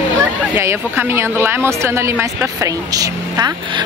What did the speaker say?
E aí eu vou caminhando lá e mostrando ali mais pra frente, tá?